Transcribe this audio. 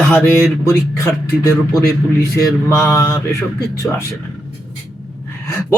বিহারের পরীক্ষার্থীদের উপরে পুলিশের মার, এসব কিচ্ছু আসে না।